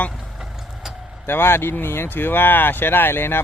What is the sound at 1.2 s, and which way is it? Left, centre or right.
Speech, left.